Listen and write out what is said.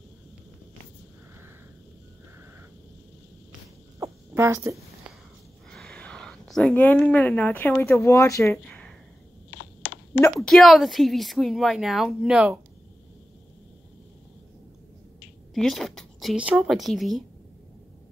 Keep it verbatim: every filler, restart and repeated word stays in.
Oh, past it. It's like any minute now. I can't wait to watch it. No, get out of the T V screen right now. No. Do you just, do you turn off my T V?